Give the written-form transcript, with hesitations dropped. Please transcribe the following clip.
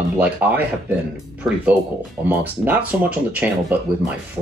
Like, I have been pretty vocal amongst, not so much on the channel, but with my